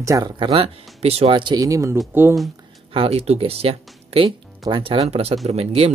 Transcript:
Lancar karena Visual C ini mendukung hal itu guys ya. Oke, kelancaran pada saat bermain game.